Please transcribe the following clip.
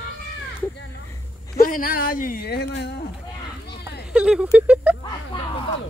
No hace nada allí, ese no hace nada.